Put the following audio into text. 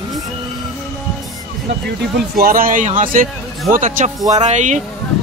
कितना ब्यूटीफुल फुहारा है यहाँ से, बहुत अच्छा फुहारा है ये।